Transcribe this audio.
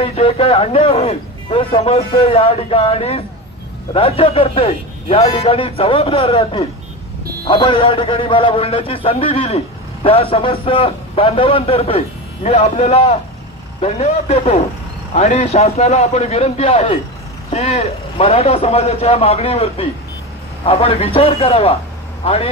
जे काही अन्याय होईल ते समस्त या ठिकाणी राज्यकर्ते या ठिकाणी जबाबदार राहतील. आपण या ठिकाणी मला बोलण्याची संधी दिली त्या समस्त बांधवांतर्फे मी आपल्याला धन्यवाद देतो आणि शासनाला आपण विनंती आहे की मराठा समाजाच्या मागणीवरती आपण विचार करावा आणि.